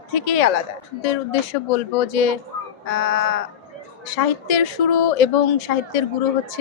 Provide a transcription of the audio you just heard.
থেকেই আলাদা। উদ্দেশ্যে বলবো যে সাহিত্যের শুরু এবং সাহিত্যের গুরু হচ্ছে।